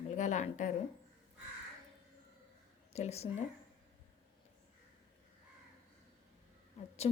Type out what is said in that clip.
మామూలుగా అలా అంటారు, తెలుస్తుందా? అచ్చు.